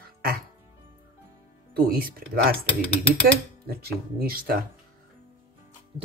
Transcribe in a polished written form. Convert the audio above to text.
Tu ispred vas da vi vidite, znači ništa.